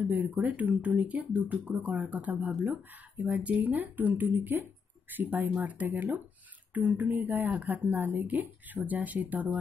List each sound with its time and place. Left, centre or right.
0.0 s speech: centre